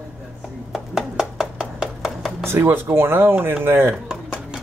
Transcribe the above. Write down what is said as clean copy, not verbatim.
See what's going on in there.